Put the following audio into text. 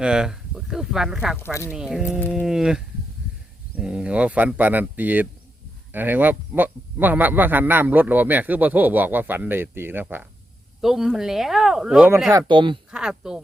อ คือฝันคักฝันแน่ อืมว่าฝันปานนันตีเห็นว่าหันน้ำรถหรอแม่คือบ่โทรบอกว่าฝันได้ตีนะฝ่า ตุ่มแล้ว โอ้มันค่าตม ค่าตุ่ม